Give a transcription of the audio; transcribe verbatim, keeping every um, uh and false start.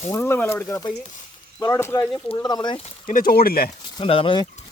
Full വിളവെടുക്കുന്നത്. അപ്പോൾ ഈ വിളവെടുപ്പ് കഴിഞ്ഞ് ഫുള്ള് നമ്മൾ ഇതിന്റെ ചോടില്ലേ, കണ്ടോ, നമ്മൾ.